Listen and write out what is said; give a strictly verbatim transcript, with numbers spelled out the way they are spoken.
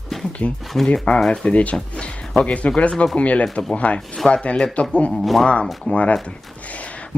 Ok, unde e? A, asta e de aici. Ok, sunt curios să văd cum e laptopul, hai. Scoatem laptopul, mamă, cum arată.